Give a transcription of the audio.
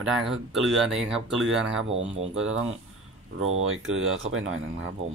ได้ก็เกลือเองครับเกลือนะครับผมก็จะต้อง โรยเกลือเข้าไปหน่อยนึงนะครับผม